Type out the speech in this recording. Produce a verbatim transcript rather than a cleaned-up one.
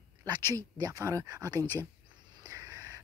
La cei de afară, atenție!